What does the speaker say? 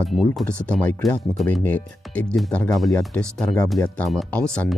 මුල් කොටස තමයි ක්‍රියාත්මක වෙන්නේ. එක්දින තරගාවලියත් ටෙස්ට් තරගාවලියත් තාම අවසන්.